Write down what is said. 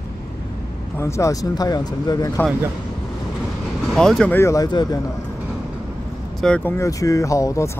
塘厦新太阳城这边看一下，好久没有来这边了。这工业区好多厂。